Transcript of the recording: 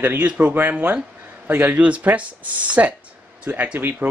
You're going to use program 1. All you got to do is press set to activate program.